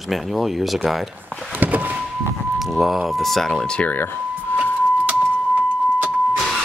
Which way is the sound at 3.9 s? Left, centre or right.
Left.